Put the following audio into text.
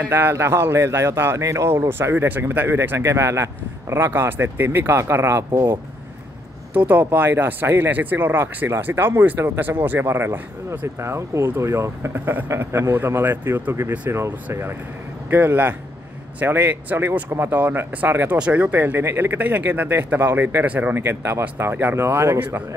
Täältä hallilta, jota niin Oulussa 99 keväällä rakastettiin, Mika Karapuu Tutopaidassa, hiilensit silloin Raksila. Sitä on muistellut tässä vuosien varrella. No sitä on kuultu jo. Ja muutama lehtijuttukin vissiin ollut sen jälkeen. Kyllä. Se oli uskomaton sarja. Tuossa jo juteltiin. Eli teidän kentän tehtävä oli Perseronin kenttää vastaan ja No ainakin, puolustaa.